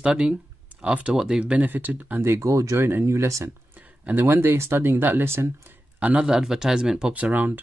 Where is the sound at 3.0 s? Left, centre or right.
Right.